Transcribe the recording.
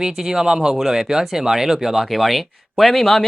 ကြီးကြီးမားမားမဟုတ်ဘူးလို့ပဲပြောချင်ပါတယ်လို့ပြောသွားခဲ့ပါတယ်။ပွဲပြီးမှာ